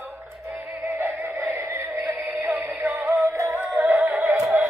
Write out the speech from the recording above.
What we call love.